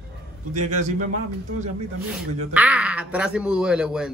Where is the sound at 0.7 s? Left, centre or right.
Right.